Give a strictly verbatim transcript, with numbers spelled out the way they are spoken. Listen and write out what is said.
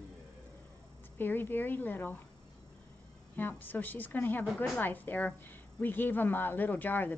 It's very, very little. Yep, so she's gonna have a good life there. We gave them a little jar of the